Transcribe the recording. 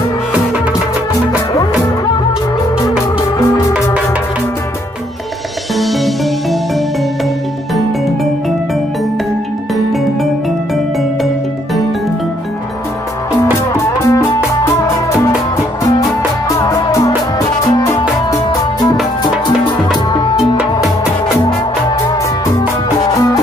(no speech)